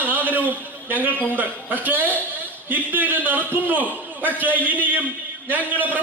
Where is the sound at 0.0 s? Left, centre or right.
Right.